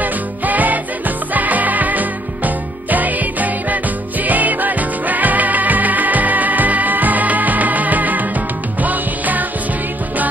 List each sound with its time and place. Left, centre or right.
0.0 s music: right